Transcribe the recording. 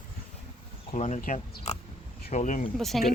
Kullanırken şey oluyor mu? Bu senin.